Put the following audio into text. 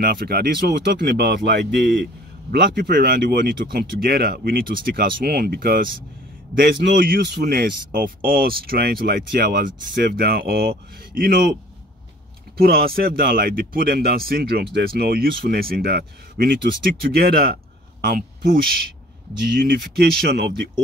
Africa. This is what we're talking about. Like, the black people around the world need to come together. We need to stick as one, because there's no usefulness of us trying to like tear ourselves down or, you know, put ourselves down, like the put them down syndromes. There's no usefulness in that. We need to stick together and push the unification of the